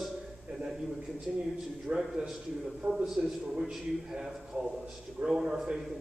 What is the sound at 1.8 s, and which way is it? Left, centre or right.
A man's voice, centre.